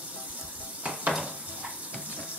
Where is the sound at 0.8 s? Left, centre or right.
Right.